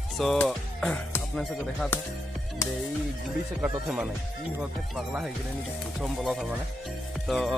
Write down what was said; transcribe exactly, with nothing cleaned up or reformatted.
सो अपने सबके देखा था जे ई गुड़ी से कटत है, माने की होते पगला है गेले नहीं कुछ बोला था माने। तो।